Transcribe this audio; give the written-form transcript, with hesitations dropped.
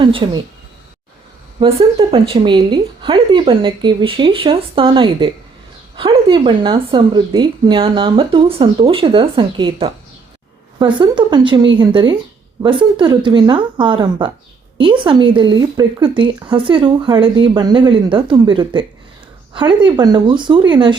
ಪಂಚಮಿ. ವಸಂತ ಪಂಚಮಿಯಲ್ಲಿ ಹಳದಿ ಬಣ್ಣಕ್ಕೆ ವಿಶೇಷ ಸ್ಥಾನ ಇದೆ. ಹಳದಿ ಬಣ್ಣ ಸಮೃದ್ಧಿ, ಜ್ಞಾನ ಮತ್ತು ಸಂತೋಷದ ಸಂಕೇತ. ವಸಂತ ಪಂಚಮಿ ಎಂದರೆ ವಸಂತ ಋತುವಿನ ಆರಂಭ. ಈ ಸಮಯದಲ್ಲಿ ಪ್ರಕೃತಿ ಹಸಿರು, ಹಳದಿ ಬಣ್ಣಗಳಿಂದ ತುಂಬಿರುತ್ತೆ. ಹಳದಿ ಬಣ್ಣವು ಸೂರ್ಯನ.